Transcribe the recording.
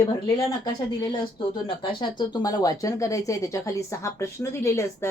भरलेला नकाशा दिलेला असतो, तो नकाशाचं तुम्हाला वाचन करायचं आहे. त्याच्या खाली सहा प्रश्न दिलेले असतात.